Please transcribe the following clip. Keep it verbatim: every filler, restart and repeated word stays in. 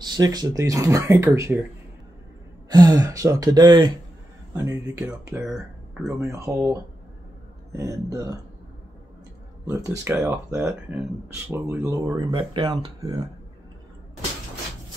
Six of these breakers here. So today I need to get up there, drill me a hole, and uh, lift this guy off that and slowly lower him back down to